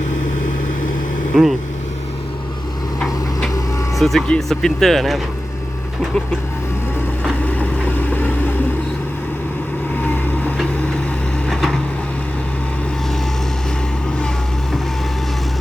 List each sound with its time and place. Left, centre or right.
1.3 s speech: centre
3.9 s speech: centre
7.4 s vehicle: left
11.4 s wood: centre